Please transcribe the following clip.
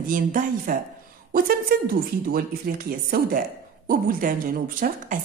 ضعيفة، وتمتد في دول إفريقيا السوداء وبلدان جنوب شرق آسيا.